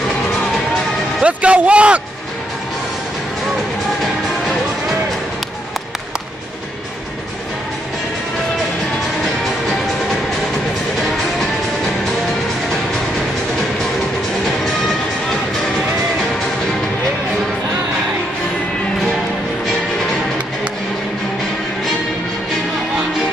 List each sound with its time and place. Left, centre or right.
1.2 s a man's voice: right